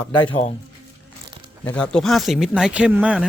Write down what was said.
ได้ทอง นะครับ ตัวผ้าสี midnight เข้มมากนะ